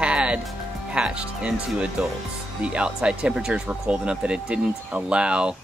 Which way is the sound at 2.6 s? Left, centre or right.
Centre.